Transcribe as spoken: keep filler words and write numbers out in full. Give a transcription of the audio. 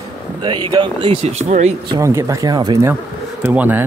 There you go, at least it's free. So I can get back out of it now with one hand.